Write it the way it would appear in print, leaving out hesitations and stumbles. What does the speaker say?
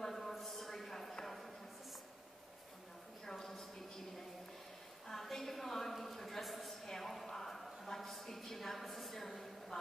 North Surrey Drive, Carrollton, Texas. I'm now from Carrollton to speak to you today. Thank you for allowing me to address this panel. I'd like to speak to you not necessarily about